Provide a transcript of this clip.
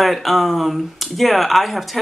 But yeah, I have tested.